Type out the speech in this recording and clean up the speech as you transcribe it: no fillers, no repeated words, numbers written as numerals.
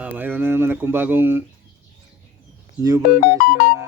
Mayroon na naman akong bagong newborn guys nga.